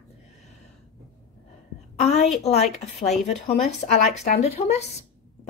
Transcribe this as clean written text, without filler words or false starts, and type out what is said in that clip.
I like a flavoured hummus. I like standard hummus, but